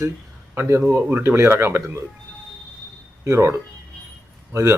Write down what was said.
വണ്ടി ഒന്ന് ഉരുട്ടി വെളിയിറക്കാൻ പറ്റുന്നത് ഈ റോഡ്. ഇത്.